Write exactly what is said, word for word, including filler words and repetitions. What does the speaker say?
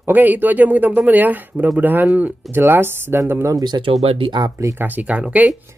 Oke, itu aja mungkin teman-teman ya. Mudah-mudahan jelas dan teman-teman bisa coba diaplikasikan. Oke.